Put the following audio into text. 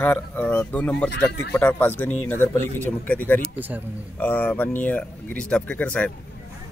2 नंबरचं जागतिक पठार पाचगणी नगरपालिकेचे मुख्याधिकारी माननीय गिरीश दापकेकर साहेब.